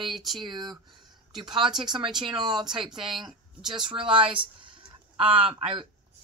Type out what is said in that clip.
To do politics on my channel type thing. Just realize I